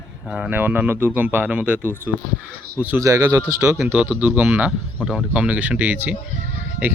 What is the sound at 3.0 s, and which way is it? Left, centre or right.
Speech, right.